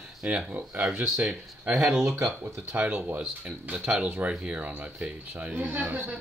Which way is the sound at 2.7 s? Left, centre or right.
Right.